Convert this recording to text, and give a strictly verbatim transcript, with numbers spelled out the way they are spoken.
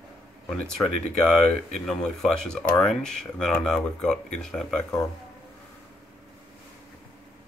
When it's ready to go, it normally flashes orange, and then I know we've got internet back on.